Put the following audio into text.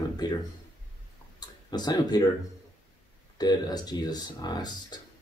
Peter. And Simon Peter did as Jesus asked.